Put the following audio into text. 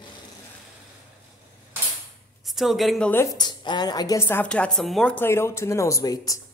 Still getting the lift, and I guess I have to add some more Claydough to the nose weight.